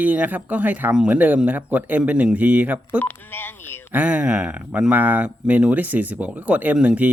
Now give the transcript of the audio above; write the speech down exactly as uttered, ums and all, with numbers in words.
นะครับก็ให้ทำเหมือนเดิมนะครับ กด M เป็นหนึ่งทีครับปุ๊บ Menu. อ่า มันมาเมนูที่ สี่สิบหก ก็กด M หนึ่งที